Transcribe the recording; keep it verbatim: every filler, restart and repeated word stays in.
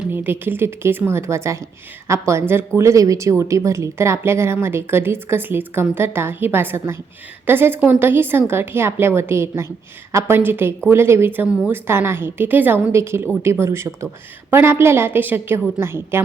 देखील तितकेच महत्त्वाचं आहे. आपण जर कुलदेवीची ओटी भरली तर आपल्या घरामध्ये कधीच कसलीच कमतरता ही भासत नाही. तसेच कोणतंही संकट हे आपल्यावरती येत नाही. आपण जिथे कुलदेवीचं मूळ स्थान आहे तिथे जाऊन देखील ओटी भरू शकतो, पण आपल्याला ते शक्य होत नाही. त्या.